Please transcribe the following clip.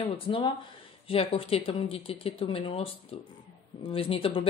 od znova, že jako chtějí tomu dítěti tu minulost, vyzní to blbě,